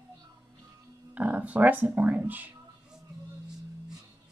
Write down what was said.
Fluorescent orange.